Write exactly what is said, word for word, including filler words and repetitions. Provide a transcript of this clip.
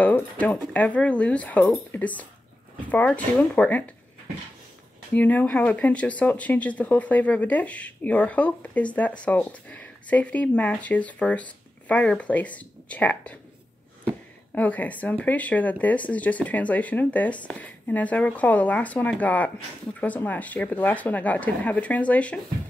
Don't ever lose hope. It is far too important. You know how a pinch of salt changes the whole flavor of a dish? Your hope is that salt. Safety matches first fireplace chat. Okay, so I'm pretty sure that this is just a translation of this. And as I recall, the last one I got, which wasn't last year, but the last one I got didn't have a translation.